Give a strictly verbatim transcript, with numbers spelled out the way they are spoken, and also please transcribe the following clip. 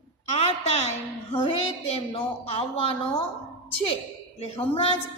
આ ટાઈમ હવે તેમનો આવવાનો છે, એટલે હમણાં જ.